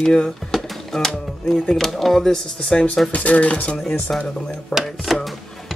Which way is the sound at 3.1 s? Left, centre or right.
Left.